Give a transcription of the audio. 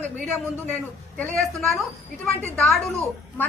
Media ముందు నేను తెలియజేస్తున్నాను. ఇటువంటి దాడులు మన